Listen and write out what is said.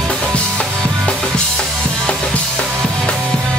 (no speech)